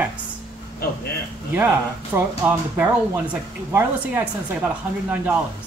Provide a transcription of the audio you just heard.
AX. Oh, damn. Yeah, for the barrel one is like wireless AX, and it's like about $109.